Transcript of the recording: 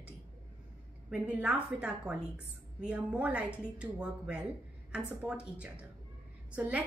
When we laugh with our colleagues, we are more likely to work well and support each other. So let's